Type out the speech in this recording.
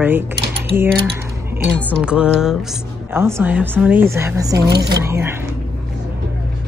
Rake here and some gloves. I also have some of these. I haven't seen these in here.